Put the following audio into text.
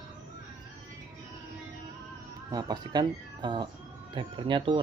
Nah, pastikan tapernya tuh.